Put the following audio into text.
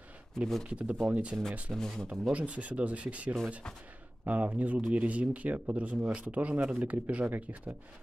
Либо какие-то дополнительные, если нужно, там ножницы сюда зафиксировать. А внизу две резинки, подразумеваю, что тоже, наверное, для крепежа каких-то.